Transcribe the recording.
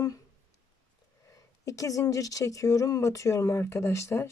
2 zincir çekiyorum, batıyorum arkadaşlar.